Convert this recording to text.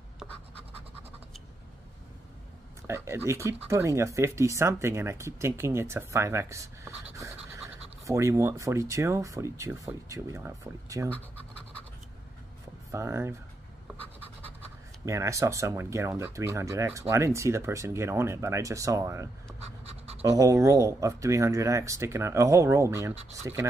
They keep putting a 50 something, and I keep thinking it's a 5X. 41, 42, 42, 42. We don't have 42. 45. Man, I saw someone get on the 300X. Well, I didn't see the person get on it, but I just saw a whole roll of 300X sticking out. A whole roll, man, sticking out.